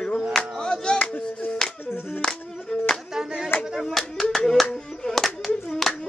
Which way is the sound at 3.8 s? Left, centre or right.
Centre.